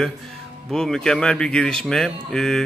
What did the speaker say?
Bu mükemmel bir gelişme.